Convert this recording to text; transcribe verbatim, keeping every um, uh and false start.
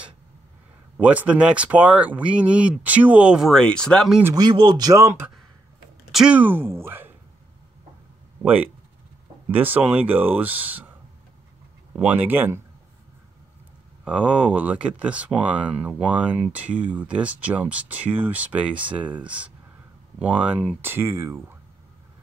What's the next part? We need two over eight. So that means we will jump two. Wait, this only goes one again. Oh, look at this one. One, two. This jumps two spaces. One, two.